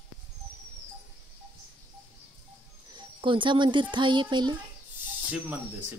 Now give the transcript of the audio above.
कौन सा मंदिर था ये पहले? शिव मंदिर।